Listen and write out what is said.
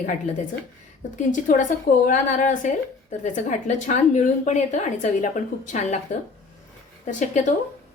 घाटलं त्याचं. तर किंचित थोडासा कोवळा नारळ असेल तर त्याचं घाटलं छान मिळून पण येतं आणि चवीला पण खूप छान लागतं. तर शक्यतो.